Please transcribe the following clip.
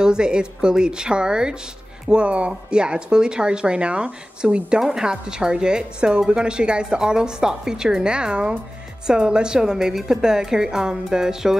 Shows it is fully charged. Well, yeah, it's fully charged right now, so we don't have to charge it. So we're gonna show you guys the auto stop feature now. So let's show them, baby. Put the stroller.